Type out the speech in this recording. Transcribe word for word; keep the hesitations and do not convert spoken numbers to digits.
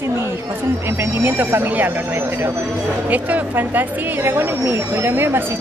Es mi hijo, es un emprendimiento familiar lo nuestro. Esto es Fantasía y Dragón es mi hijo y lo mío es más.